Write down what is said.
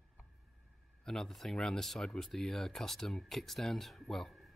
Another thing around this side was the custom kickstand. Well,